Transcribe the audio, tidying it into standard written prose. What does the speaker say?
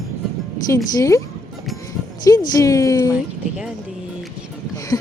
Cici. Cici. Markete geldik. Bakalım.